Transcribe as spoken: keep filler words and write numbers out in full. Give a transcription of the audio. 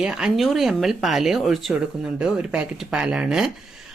അഞ്ഞൂറ് M L പാല് ഒഴിച്ചു കൊടുക്കുന്നുണ്ട്. ഒരു പാക്കറ്റ് പാലാണ്.